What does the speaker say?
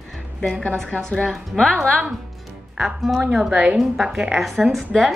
Dan karena sekarang sudah malam, aku mau nyobain pakai essence dan